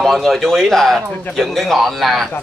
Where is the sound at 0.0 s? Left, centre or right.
Centre.